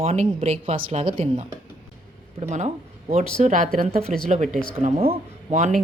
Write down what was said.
Morning breakfast లాగా తిందాం. ఇప్పుడు మనం ఓట్స్ రాత్రంతా ఫ్రిడ్జ్లో పెట్టేసుకున్నాము. మార్నింగ్.